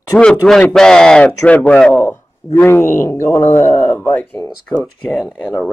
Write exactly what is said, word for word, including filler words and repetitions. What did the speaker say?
Two of twenty-five, Treadwell. Green going to the Vikings. Coach Ken and a